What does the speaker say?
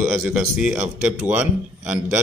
As you can see, I've taped one, and that